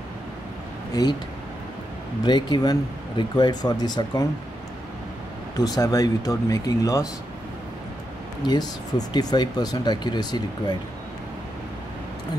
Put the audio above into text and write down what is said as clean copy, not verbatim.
8. Break even required for this account to survive without making loss is 55% accuracy required.